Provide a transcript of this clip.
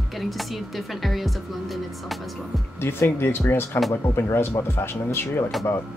Getting to see different areas of London itself as well. Do you think the experience kind of like opened your eyes about the fashion industry, like about